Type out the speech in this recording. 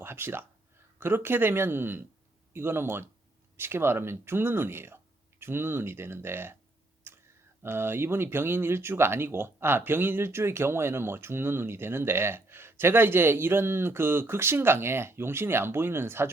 합시다. 그렇게 되면 이거는 뭐 쉽게 말하면 죽는 운이에요. 죽는 운이 되는데 이분이 병인일주가 아니고, 병인일주의 경우에는 뭐 죽는 운이 되는데, 제가 이제 이런 그 극신강에 용신이 안 보이는 사주.